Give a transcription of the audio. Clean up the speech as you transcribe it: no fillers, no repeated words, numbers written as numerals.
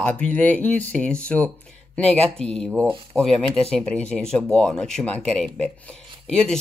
In senso negativo, ovviamente sempre in senso buono, ci mancherebbe. Io di